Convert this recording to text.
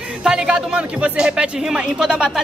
Tá ligado, mano, que você repete rima em toda batalha.